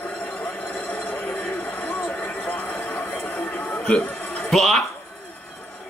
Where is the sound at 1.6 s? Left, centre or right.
Left.